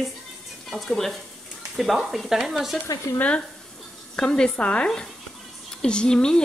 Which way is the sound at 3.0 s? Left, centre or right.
Left.